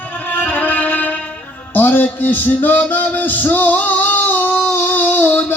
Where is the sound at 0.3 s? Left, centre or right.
Left.